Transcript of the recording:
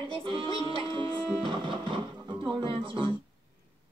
This complete breakfast. Don't answer it.